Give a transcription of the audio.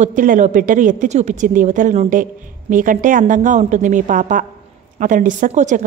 ఒత్తిళ్లలో బిడ్డను ఎత్తి చూపించింది యువతల నుండే. మీకంటే అందంగా ఉంటుంది మీ పాప. అతను నిస్సంకోచంగా.